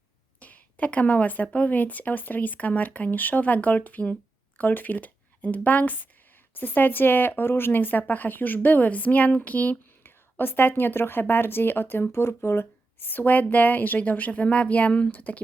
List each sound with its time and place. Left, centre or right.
0.3 s a woman's voice: left